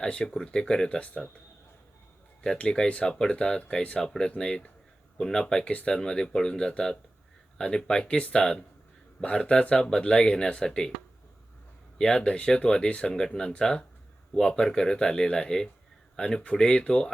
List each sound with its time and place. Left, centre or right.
0.0 s speech: centre
2.6 s speech: centre
11.9 s speech: centre